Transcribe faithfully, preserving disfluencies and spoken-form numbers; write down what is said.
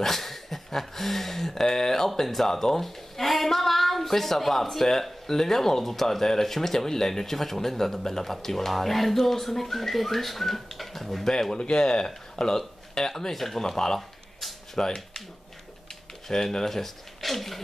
Eh, ho pensato. Eh, ma va, questa parte leviamola tutta la terra, ci mettiamo il legno e ci facciamo un'entrata bella particolare. Merdoso, metti le pietre. Eh, vabbè, quello che è. Allora, eh, a me mi serve una pala. Ce l'hai? No. C'è nella cesta. Oddio.